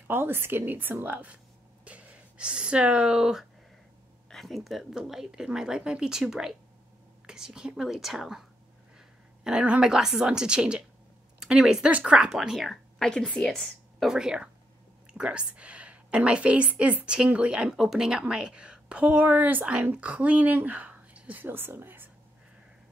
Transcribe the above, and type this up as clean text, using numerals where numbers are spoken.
All the skin needs some love. So I think that the light, my light might be too bright because you can't really tell. And I don't have my glasses on to change it. Anyways, there's crap on here. I can see it over here. Gross. And my face is tingly. I'm opening up my pores. I'm cleaning. Oh, it just feels so nice.